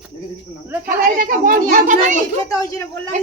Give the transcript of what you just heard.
তাহলে এইটাকে বল। দেখে তো ওই জন্য বললাম।